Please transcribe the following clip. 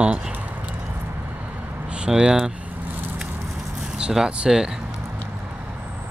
So yeah, so that's it.